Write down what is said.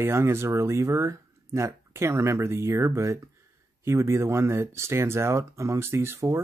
Young as a reliever. Can't remember the year, but he would be the one that stands out amongst these four.